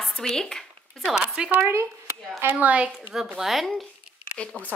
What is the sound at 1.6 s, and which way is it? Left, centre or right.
Speech, right.